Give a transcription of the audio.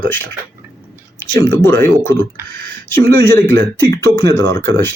Arkadaşlar. Şimdi burayı okuduk. Şimdi öncelikle TikTok nedir arkadaşlar?